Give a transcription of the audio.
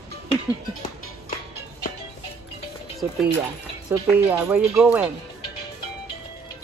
Sophia. Sophia, where you going?